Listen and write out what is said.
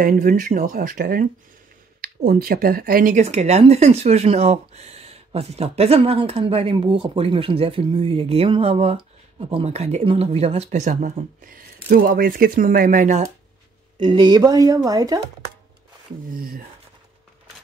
Deinen Wünschen auch erstellen. Und ich habe ja einiges gelernt inzwischen auch, was ich noch besser machen kann bei dem Buch, obwohl ich mir schon sehr viel Mühe gegeben habe. Aber man kann ja immer noch wieder was besser machen. So, aber jetzt geht's mal bei meiner Leber hier weiter. So.